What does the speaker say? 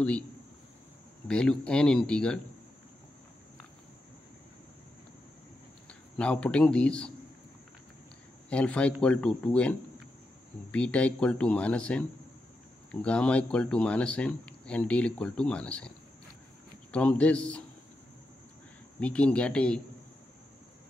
The value n integer. Now putting these alpha equal to 2n, beta equal to minus n, gamma equal to minus n and del equal to minus n. From this we can get a